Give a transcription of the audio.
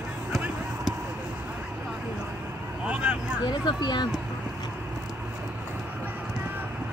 All that work. Get it, Sofia.